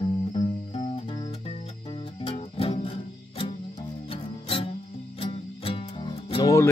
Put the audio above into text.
No.